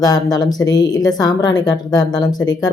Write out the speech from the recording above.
இருந்தாலும் சரி, இல்லை சாம்பிராணி காட்டுறதா இருந்தாலும் சரி,